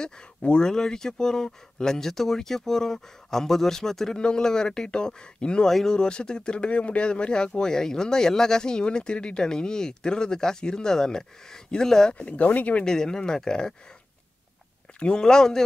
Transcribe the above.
ஊழல் அழிக்க போகிறோம், லஞ்சத்தை ஒழிக்க போகிறோம், 50 வருஷமாக திருடினவங்கள விரட்டிட்டோம், இன்னும் 500 வருஷத்துக்கு திருடவே முடியாத மாதிரி ஆக்குவோம். இவன் தான் எல்லா காசையும் இவனே திருடிட்டானே, இனி திருடுறது காசு இருந்தால் தானே. இதில் கவனிக்க வேண்டியது என்னன்னாக்கா, இவங்களாம் வந்து